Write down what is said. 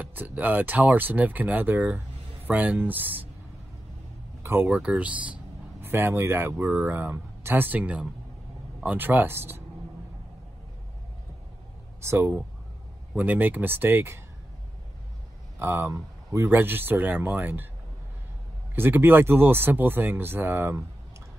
Tell our significant other, friends, co-workers, family that we're testing them on trust. So when they make a mistake, we register it in our mind. Because it could be like the little simple things.